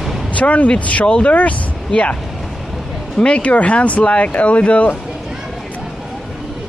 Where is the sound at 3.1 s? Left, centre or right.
Left.